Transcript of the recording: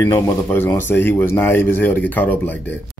You know motherfuckers gonna say he was naive as hell to get caught up like that.